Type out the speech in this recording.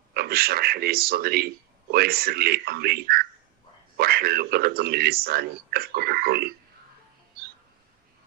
റബ്ബി ഷ്റഹ് ലി സദ്രി വയസ്സിർ ലി അംരി വഹ്ലുൽ ഉഖ്ദതം മിൻ ലിസാനി യഫ്ഖഹു ഖൗലി.